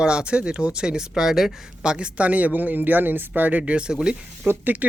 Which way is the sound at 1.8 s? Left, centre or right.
Right.